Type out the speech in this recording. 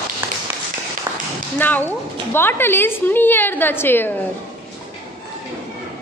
Now bottle is near the chair.